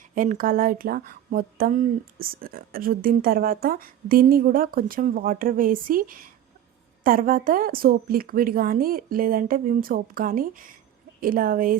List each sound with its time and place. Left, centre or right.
0.1 s speech: right